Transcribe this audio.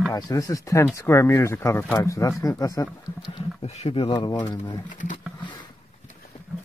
Alright, so this is 10 square meters of cover pipe, so that's it. There should be a lot of water in there.